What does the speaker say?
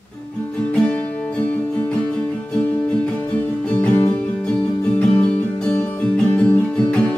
(no speech)